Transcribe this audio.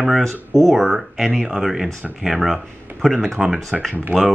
Cameras or any other instant camera, put it in the comment section below.